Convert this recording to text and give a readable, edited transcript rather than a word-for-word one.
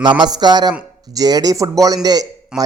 നമസ്കാരം, JD ഫുട്ബോളിന്റെ.